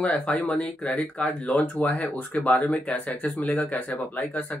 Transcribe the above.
FI money credit card launch हुआ है उसके बारे में, कैसे एक्सेस मिलेगा, कैसे आप अप्लाई कर सकते।